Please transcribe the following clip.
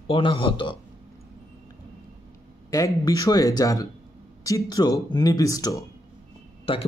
অনাহত। এক বিষয়ে যার চিত্র নিবিষ্ট তাকে।